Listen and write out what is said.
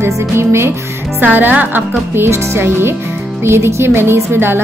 Recipe में सारा आपका पेस्ट चाहिए। तो ये देखिए मैंने इसमें डाला।